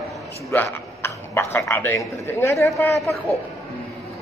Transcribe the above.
Sudah bakal ada yang terjadi, nggak ada apa-apa kok.